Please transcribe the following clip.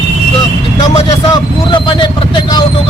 दमजेसह पूर्णपणे प्रत्येक गाव.